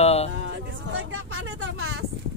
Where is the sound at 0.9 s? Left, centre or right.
Right.